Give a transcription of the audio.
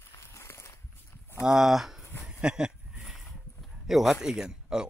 Jó, hát igen. Ó,